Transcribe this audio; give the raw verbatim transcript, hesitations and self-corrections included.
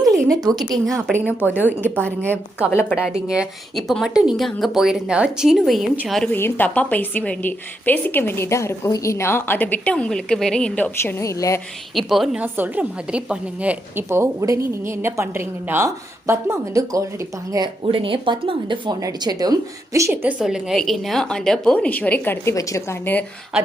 என்ன தூக்கிட்டீங்க அப்படின்னு போதும், இங்கே பாருங்க, கவலைப்படாதீங்க. இப்போ மட்டும் நீங்கள் அங்கே போயிருந்தா சீனுவையும் சாருவையும் தப்பாக பேசி வேண்டி பேசிக்க வேண்டியதாக இருக்கும். ஏன்னா அதை விட்டு உங்களுக்கு வேற எந்த ஆப்ஷனும் இல்லை. இப்போ நான் சொல்கிற மாதிரி பண்ணுங்க. இப்போது உடனே நீங்கள் என்ன பண்ணுறீங்கன்னா, பத்மா வந்து கால் அடிப்பாங்க. உடனே பத்மா வந்து ஃபோன் அடித்ததும் விஷயத்த சொல்லுங்க, ஏன்னா அந்த புவனேஸ்வரி கடத்தி வச்சிருக்கான்னு.